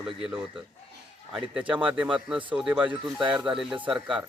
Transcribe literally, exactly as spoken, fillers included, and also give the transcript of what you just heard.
गेलं होतं आणि त्याच्या माध्यमातून सौदेबाजीतून तयार झालेलं सरकार.